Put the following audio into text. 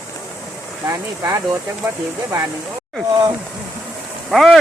บาดนี้ปลาโดดจังบ่ถือได้บาดนี้ ไป